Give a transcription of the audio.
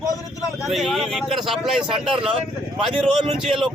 ఇక్కడ సప్లై సెంటర్లో 10 రోజుల నుంచి.